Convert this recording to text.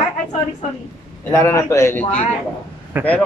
Ay, sorry, sorry. Elara na to LG, di ba? Pero